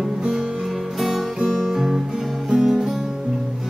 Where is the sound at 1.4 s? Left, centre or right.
Centre.